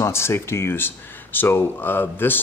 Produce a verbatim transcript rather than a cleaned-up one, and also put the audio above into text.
Not safe to use. So uh, this.